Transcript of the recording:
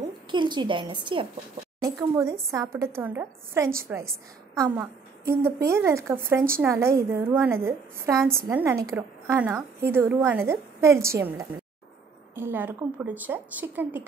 Khilji dynasty அப்போ. நினைக்கும் போதே சாப்பிட தோன்ற ஃப்ரெஞ்ச் ஃப்ரைஸ். ஆமாம், இந்த பேரில் இருக்க ஃப்ரெஞ்சுனால இது உருவானது ஃப்ரான்ஸில் நினைக்கிறோம். ஆனால் இது உருவானது பெல்ஜியமில். எல்லாருக்கும் பிடிச்ச சிக்கன் டிக்கா.